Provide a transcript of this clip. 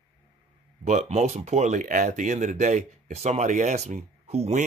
But most importantly, at the end of the day, if somebody asks me who wins,